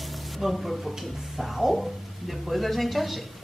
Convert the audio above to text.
Vamos pôr um pouquinho de sal, depois a gente ajeita.